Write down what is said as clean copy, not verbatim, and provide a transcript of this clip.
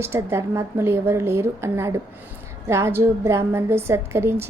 ధర్మాత్ములు ఎవరు లేరు అన్నాడు. రాజు బ్రాహ్మణుడు సత్కరించి.